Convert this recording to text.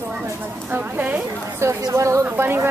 Okay, so if you want a little bunny rabbit.